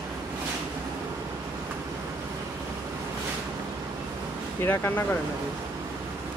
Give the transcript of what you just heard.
এরা কান্না করে নাকি?